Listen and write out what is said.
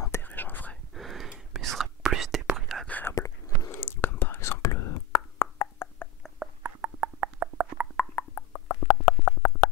Intérêt j'en ferai, mais ce sera plus des bruits agréables, comme par exemple.